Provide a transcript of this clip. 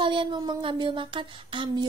Kalian mau mengambil makan, ambil.